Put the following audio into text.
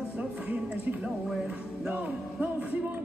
Skin and she glowing. No, no, she won't.